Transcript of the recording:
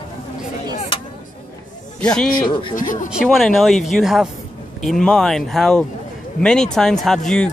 Yeah, sure. She want to know if you have in mind how many times have you